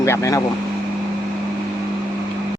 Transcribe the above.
แบบไหนนะครับผม